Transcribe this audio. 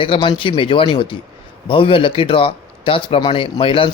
कार्यक्रमांची मेजवानी होती. भव्य लकी ड्रॉ, त्याचप्रमाणे महिलांसाठी.